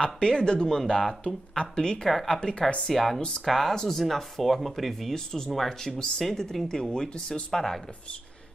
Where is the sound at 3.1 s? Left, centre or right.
Left.